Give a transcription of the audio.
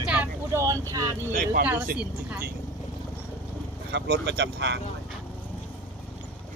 จากอุดรธานี ได้ หรือความรู้สึก กาฬสินธุ์นะคะ จริงๆนะครับรถประจำทาง